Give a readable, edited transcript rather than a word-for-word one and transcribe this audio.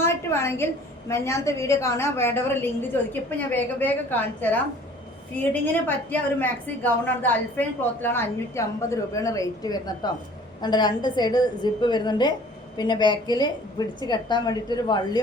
വേണമെങ്കിൽ മെഞ്ഞാന്നത്തെ വീഡിയോ കാണുക. വേണ്ടവർ ലിങ്ക് ചോദിക്കും. ഇപ്പം ഞാൻ വേഗം വേഗം കാണിച്ചു തരാം. ഫീഡിങ്ങിന് പറ്റിയ ഒരു മാക്സി ഗൗണാണ്. ഇത് അൽഫൈൻ ക്ലോത്തിലാണ്. 550 രൂപയാണ് റേറ്റ് വരുന്നത് കേട്ടോ. രണ്ട് സൈഡ് സിപ്പ് വരുന്നുണ്ട്. പിന്നെ ബാക്കിൽ പിടിച്ച് കെട്ടാൻ വേണ്ടിയിട്ടൊരു വള്ളി.